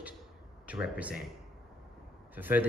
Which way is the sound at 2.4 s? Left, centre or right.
Centre.